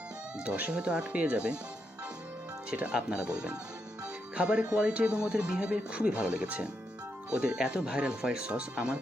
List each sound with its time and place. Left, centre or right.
0.3 s speech: right
2.9 s speech: centre